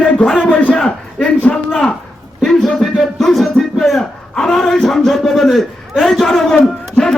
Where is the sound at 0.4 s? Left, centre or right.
Left; by 6.6 s centre.